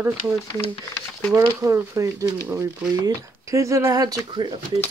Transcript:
Watercolor paint. The watercolor paint didn't really bleed. Okay, then I had to create a face.